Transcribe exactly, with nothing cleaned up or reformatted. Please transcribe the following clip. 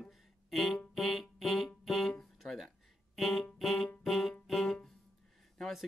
Eh, eh, eh, eh. Try that. Eh, eh, eh, eh. Now I